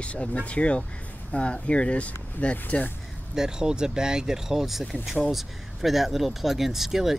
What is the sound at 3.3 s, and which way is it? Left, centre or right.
Speech, centre.